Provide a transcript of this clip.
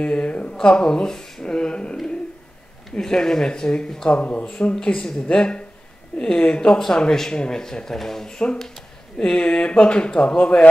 Kablomuz 150 metrelik bir kablo olsun. Kesiti de 95 mm kare olsun. Bakır kablo veya